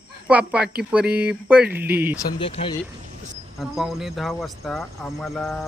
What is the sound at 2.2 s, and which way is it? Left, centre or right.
Speech, centre.